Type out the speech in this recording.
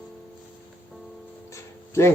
Pięknie.